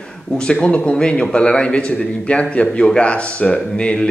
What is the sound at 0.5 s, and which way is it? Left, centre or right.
A man's voice, left.